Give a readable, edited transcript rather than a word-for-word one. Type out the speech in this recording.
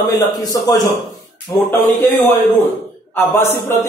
તમે લખી શકો છો. મોટવણી કેવી હોય? ઋણ. આભાસી પ્રતિ.